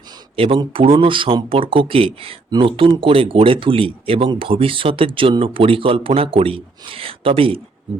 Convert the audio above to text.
এবং পুরনো সম্পর্ককে নতুন করে গড়ে তুলি এবং ভবিষ্যতের জন্য পরিকল্পনা করি। তবে।